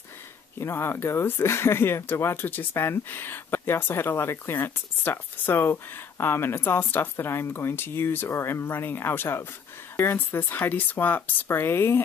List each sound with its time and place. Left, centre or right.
0.6 s speech: left